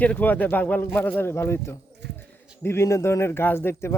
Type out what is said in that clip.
খোয়াতে বাঘ ভালুক মারা যাবে, ভালোই তো। বিভিন্ন ধরনের গাছ দেখতে।